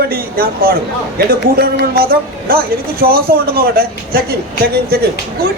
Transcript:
വേണ്ടി ഞാൻ പാടും. എന്റെ കൂട്ടുകാരൻ മാത്രം. എനിക്ക് ശ്വാസം ഉണ്ടെന്ന് നോക്കട്ടെ. Checking, checking, checking. Good.